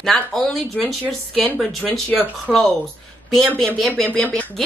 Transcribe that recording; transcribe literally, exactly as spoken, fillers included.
Not only drench your skin, but drench your clothes. Bam, bam, bam, bam, bam, bam.